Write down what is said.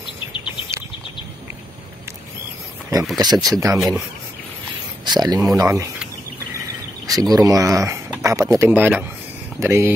Ayan, pagkasadsad namin, salin muna kami. Siguro mga 4 na timba lang. Dali.